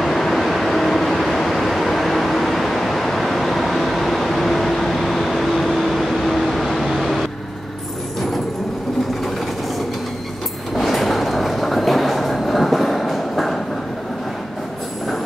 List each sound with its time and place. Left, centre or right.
0.0 s vehicle: centre
10.8 s train: centre